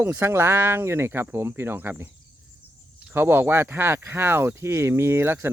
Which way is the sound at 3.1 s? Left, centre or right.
Right.